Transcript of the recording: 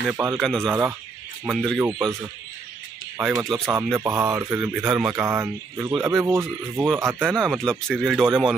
नेपाल का नज़ारा मंदिर के ऊपर से भाई, मतलब सामने पहाड़, फिर इधर मकान, बिल्कुल। अबे वो आता है ना, मतलब सीरियल डोरेमोन।